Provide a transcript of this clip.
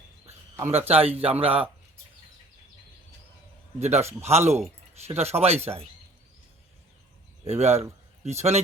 আমরা চাই যে আমরা যেটা ভালো সেটা সবাই চায়। এবার পিছনে।